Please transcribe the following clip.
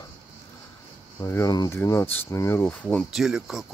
Наверное, 12 номеров. Вон телек какой.